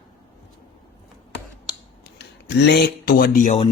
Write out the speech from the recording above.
เลขตัวเดียว